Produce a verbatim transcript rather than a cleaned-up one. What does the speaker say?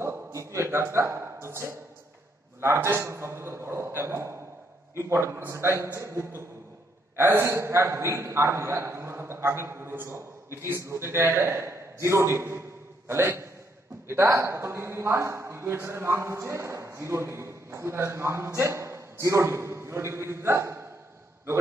ইকুয়েটরটা হচ্ছে লার্জেস্ট, সবথেকে বড় এবং ইম্পর্টেন্ট, মানে সেটাই হচ্ছে গুরুত্বপূর্ণ। As you have read earlier, তোমরা হয়তো আগে পড়েছো, it is located at zero degree. তাহলে এটা কত ডিগ্রি মান? ইকুয়েটরের মান হচ্ছে জিরো ডিগ্রি। ইকুয়েটরের মান হচ্ছে zero degree. Zero degree is the.